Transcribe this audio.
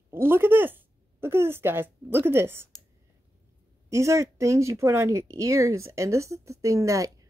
Look at this. Look at this, guys. Look at this. These are things you put on your ears, and this is the thing that